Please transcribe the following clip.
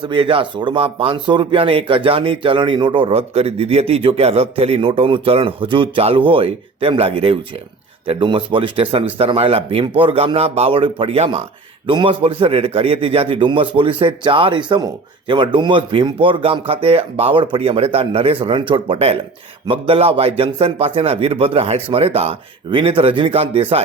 2016માં 500 રૂપિયા અને 1000ની ચલણી નોટો રદ કરી દીધી હતી. જો કે આ રદ થયેલી નોટોનું ચલણ હજુ ચાલુ હોય તેમ લાગી રહ્યું છે. તે ડુમસ પોલીસ સ્ટેશન વિસ્તારમાં આવેલા ભીમપોર ગામના બાવળ ફળિયામાં ડુમસ પોલીસે રેડ કરી હતી, જ્યાંથી ડુમસ પોલીસે ચાર ઇસમો, જેમાં ડુમસ ભીમપોર ગામ ખાતે બાવળ ફળિયામાં રહેતા નરેશ રણછોડ પટેલ, મગદલ્લા વાય જંકશન પાસેના વીરભદ્ર હાઇટ્સમાં રહેતા વિનીત રજનીકાંત દેસાઈ.